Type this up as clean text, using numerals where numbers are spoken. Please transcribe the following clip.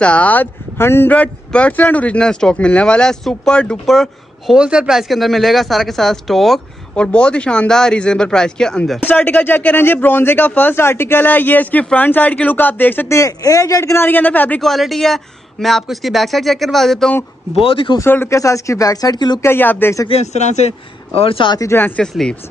साथ 100% original stock मिलने वाला है। Super duper wholesale price के अंदर मिलेगा सारा के सारा स्टॉक और बहुत ही शानदार रीजनेबल प्राइस के अंदर। First article check करें जी, ब्रॉन्जे का फर्स्ट आर्टिकल है। ये इसकी फ्रंट साइड की लुक आप देख सकते हैं, ए जेड किनारे के अंदर फैब्रिक क्वालिटी है। मैं आपको इसकी back side check करवा देता हूँ। बहुत ही खूबसूरत लुक के साथ इसकी बैक साइड की लुक है, ये आप देख सकते हैं इस तरह से। और साथ ही जो है इसके स्लीव्स।